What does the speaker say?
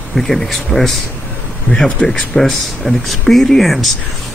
We can express, we have to express and experience.